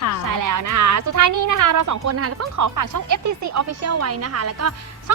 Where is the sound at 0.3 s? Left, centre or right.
Right.